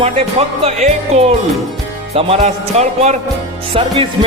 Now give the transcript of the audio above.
માટે ફક્ત એક કોલ, તમારા સ્થળ પર સર્વિસ.